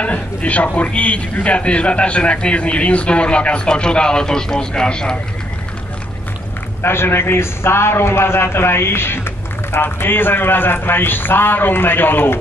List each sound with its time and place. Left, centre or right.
0.0 s a man's voice: left
6.8 s a man's voice: left